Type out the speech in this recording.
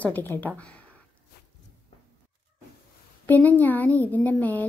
ശ്രദ്ധിക്കാം കേട്ടോ. പിന്നെ ഞാൻ ഇതിന്റെ മേലെ